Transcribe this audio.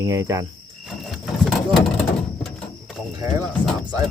ยังไงอาจารย์ สุดยอด ของแท้ละสามสาย